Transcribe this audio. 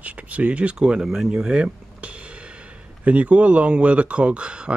So you just go into menu here and you go along where the cog